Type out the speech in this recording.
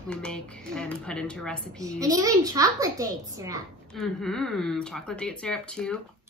We make and put into recipes. And even chocolate date syrup. Mm-hmm. Chocolate date syrup too.